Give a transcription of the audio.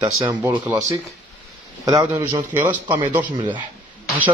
تاع Symbol classique. هذا عاودنا le joint culasse بقى ما يدورش مليح.